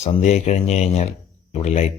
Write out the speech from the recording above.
സന്ധ്യയായി കഴിഞ്ഞ് കഴിഞ്ഞാൽ ഇവിടെ ലൈറ്റ്.